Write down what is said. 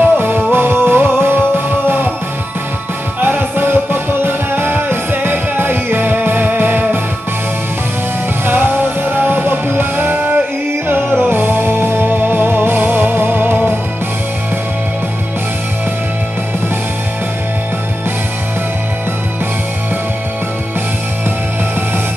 う。争うことのない世界へ、青空を僕は祈ろう。